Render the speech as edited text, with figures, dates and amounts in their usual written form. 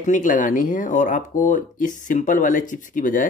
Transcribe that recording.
Technique लगानी है और आपको इस सिंपल वाले चिप्स की बजाय।